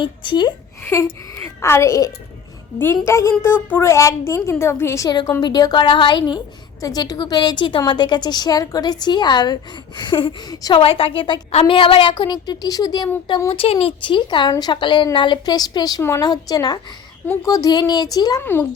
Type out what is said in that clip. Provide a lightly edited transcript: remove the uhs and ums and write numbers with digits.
নিচ্ছি। আর দিনটা কিন্তু পুরো একদিন, কিন্তু সেরকম ভিডিও করা হয়নি, তো যেটুকু পেরেছি তোমাদের কাছে শেয়ার করেছি। আর সবাই তাকিয়ে তাকিয়ে, আমি আবার এখন একটু টিস্যু দিয়ে মুখটা মুছে নিচ্ছি, কারণ সকালে নাহলে ফ্রেশ ফ্রেশ মনে হচ্ছে না। মুখও ধুয়ে নিয়েছিলাম, মুখ।